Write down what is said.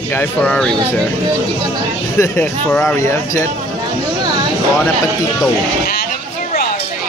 Guy Ferrari was there. Ferrari, yeah, Jet. Bon appetito. Adam Ferrari.